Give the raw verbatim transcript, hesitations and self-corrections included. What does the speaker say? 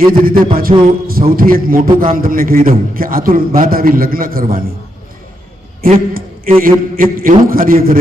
એ જ રીતે પાછો સૌથી એક મોટું કામ તમને કહી દઉં કે આ તો વાત આવી લગ્ન કરવાની. એક એ એક એક એવું કાર્ય કરે.